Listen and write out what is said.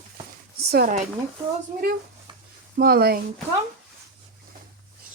Середніх розмірів, маленька.